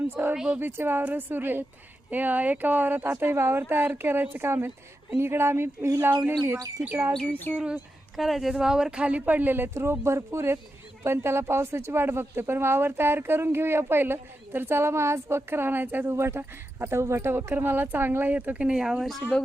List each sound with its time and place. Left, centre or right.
0.1 s speech: right
0.3 s speech: centre
0.6 s speech: right
7.5 s speech: centre
8.1 s speech: centre; by 9.6 s right
9.7 s speech: right
16.1 s speech: right; by 19.0 s centre
19.3 s speech: centre